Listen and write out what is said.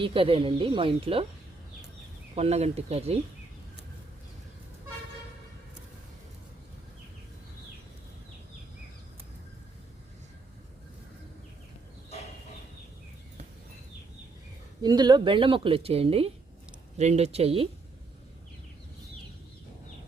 ఈ కర్రీనండి మా ఇంట్లో పొన్నగంటి కర్రీ. ఇందులో బెండ మొక్కలు వచ్చాయండి, 2 వచ్చాయి.